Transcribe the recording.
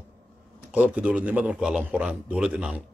Qodobka dowladnimada marka waa lama huraan dowlad inaan.